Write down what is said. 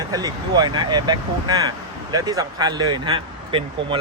Metallic ด้วยนะแอร์แบ็กคู่หน้า และที่สำคัญเลยนะฮะเป็นพวงมา